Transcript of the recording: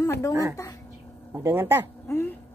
Magdungan ta. Magdungan ta.